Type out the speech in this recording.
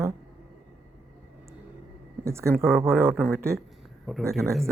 Scan করার পরে automatic এখানে।